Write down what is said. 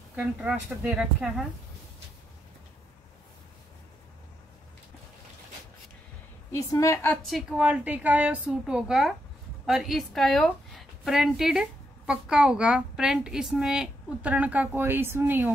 Contrast दे रखा है। इसमें अच्छी क्वालिटी का यो सूट होगा और इसका यो प्रिंटेड पक्का होगा, प्रिंट इसमें उतरण का कोई इशू नहीं होगा।